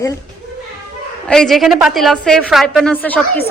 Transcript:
এই যেখানে পাতিল আছে, ফ্রাই প্যান আছে, সবকিছু।